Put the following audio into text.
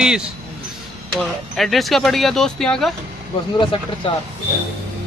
30। और एड्रेस क्या पड़ गया दोस्त यहाँ का? वसुंधरा सेक्टर 4।